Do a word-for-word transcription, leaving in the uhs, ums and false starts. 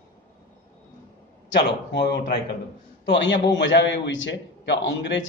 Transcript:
ચાલો, હું હવે હું ટ્રાય કરી દઉં. તો અહીંયા બહુ મજા આવે એવું છે કે અંગ્રેજી.